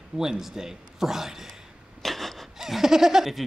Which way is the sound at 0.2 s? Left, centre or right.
Centre.